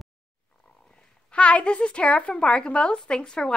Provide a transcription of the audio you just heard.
Hi, this is Tara from Bargain Bows. Thanks for watching.